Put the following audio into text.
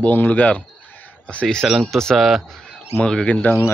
Buong lugar. Kasi isa lang to sa magagandang.